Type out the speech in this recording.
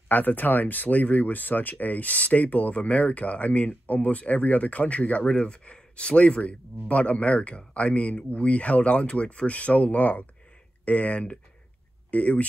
At the time, slavery was such a staple of America. I mean, almost every other country got rid of slavery but America. I mean, we held on to it for so long, and it was